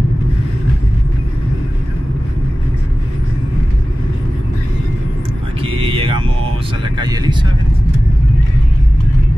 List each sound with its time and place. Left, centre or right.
5.6 s vehicle: centre